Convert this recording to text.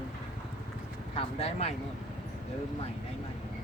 ทำได้ใหม่หมด เริ่มใหม่ได้ใหม่